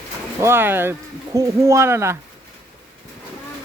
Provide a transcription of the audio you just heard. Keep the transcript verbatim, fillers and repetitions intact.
ว่าคุหัวแล้วนะ